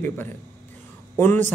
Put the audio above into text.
Paper है, उन।